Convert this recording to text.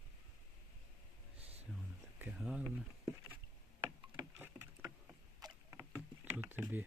Все воно таке гарне. Тут тобі.